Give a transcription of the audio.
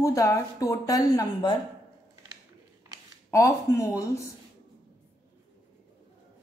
The total number of moles.